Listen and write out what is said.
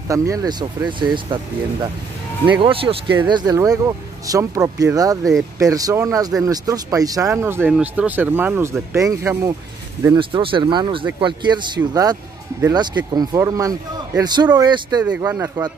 También les ofrece esta tienda. Negocios que desde luego son propiedad de personas, de nuestros paisanos, de nuestros hermanos de Pénjamo, de nuestros hermanos de cualquier ciudad de las que conforman el suroeste de Guanajuato.